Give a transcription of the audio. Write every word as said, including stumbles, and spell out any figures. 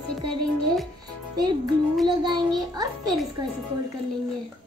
ऐसे करेंगे, फिर ग्लू लगाएंगे और फिर इसको ऐसे फोल्ड कर लेंगे।